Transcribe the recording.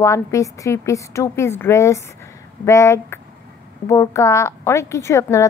1 piece, 3 piece, 2 piece dress, bag, বোরকা, অনেক কিছু আপনারা।